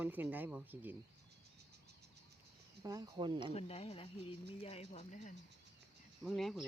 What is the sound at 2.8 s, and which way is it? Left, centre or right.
Speech, centre.